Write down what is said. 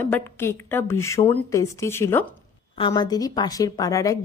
But কেকটা ভীষণ tasty ছিল। আমাদেরই পাশের পাড়ার এক